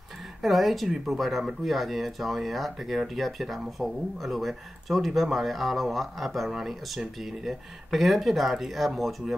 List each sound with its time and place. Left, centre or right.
0.4 s speech: centre